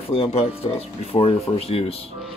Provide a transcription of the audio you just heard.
Carefully unpack the test before your first use.